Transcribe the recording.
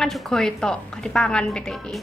Sego tok, gak dipangan PTI.